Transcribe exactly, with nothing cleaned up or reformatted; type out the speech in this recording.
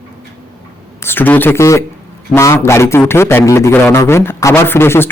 Studio থেকে মা গাড়িতে উঠে প্যান্ডেলের দিকে রওনা হবেন। আবার ফিরে এসে।